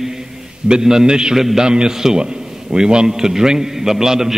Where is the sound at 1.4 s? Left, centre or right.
Centre.